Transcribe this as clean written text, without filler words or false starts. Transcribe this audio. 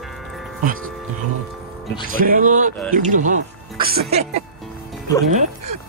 あ、部屋の雪のくせえ。え？